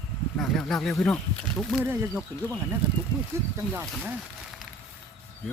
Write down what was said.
ลากแล้วลากแล้วพี่น้อง กระตุกมือได้อย่ายกขึ้นคือว่าหันนะกระตุกมือกึกจังยาวขึ้นมา